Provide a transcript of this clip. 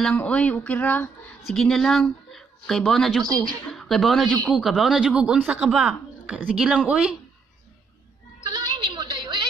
Lang oy, okay ra. Sige na lang. Kay baw na jud ko. Kay baw na jud ko. Kay baw na jud ko unsa ka ba? Sige lang oy. Kalain nimo day oy.